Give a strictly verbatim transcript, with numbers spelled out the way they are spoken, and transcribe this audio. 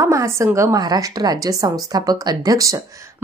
महासंघ महाराष्ट्र राज्य संस्थापक अध्यक्ष.